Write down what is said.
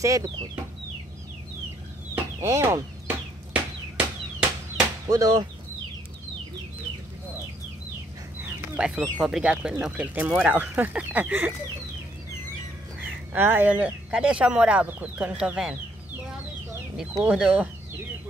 Você, Bicudo? Hein, homem? Bicudo. O pai falou que pode brigar com ele não, que ele tem moral. Ah, eu não... Cadê sua moral, Bicudo, que eu não tô vendo? Moral da história. Bicudo.